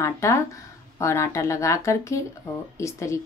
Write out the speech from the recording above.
आटा, और आटा लगा करके और इस तरीके।